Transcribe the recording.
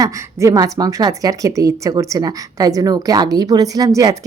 যে মাছ মাংস আজকে আর খেতে ইচ্ছা করছে না, তাই জন্য ওকে আগেই বলেছিলাম যে আজকে।